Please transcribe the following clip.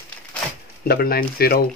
990.